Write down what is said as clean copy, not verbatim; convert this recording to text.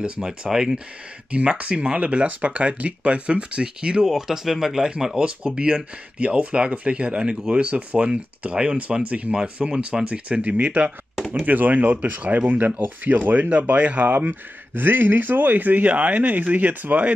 Alles mal zeigen. Die maximale Belastbarkeit liegt bei 50 Kilo. Auch das werden wir gleich mal ausprobieren. Die Auflagefläche hat eine Größe von 23 mal 25 Zentimeter. Und wir sollen laut Beschreibung dann auch 4 Rollen dabei haben. Sehe ich nicht so. Ich sehe hier eine, ich sehe hier zwei.